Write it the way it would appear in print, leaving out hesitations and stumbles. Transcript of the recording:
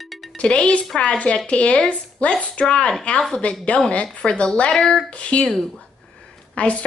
Today's project is, let's draw an alphabet donut for the letter Q. I